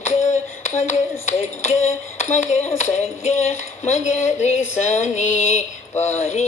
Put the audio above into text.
க மக ச க மக ச க மக ரி ச நி பாரி.